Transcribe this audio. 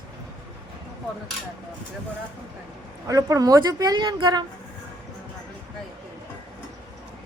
ઓલો પણ મોજું પહેરી ને ગરમ.